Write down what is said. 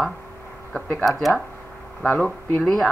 Ketik aja, lalu pilih.